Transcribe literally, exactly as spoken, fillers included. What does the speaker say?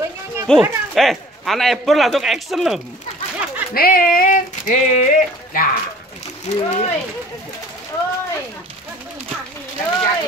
Bu, eh, anak Ebor langsung action loh. Nin, eh, nah. Oi. Oi.